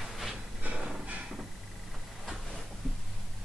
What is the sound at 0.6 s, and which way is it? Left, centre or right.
Music, right.